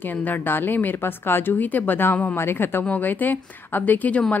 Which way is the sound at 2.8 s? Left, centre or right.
Left.